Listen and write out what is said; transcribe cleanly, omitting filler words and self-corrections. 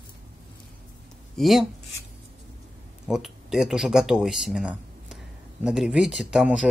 И вот это уже готовые семена. Видите, там уже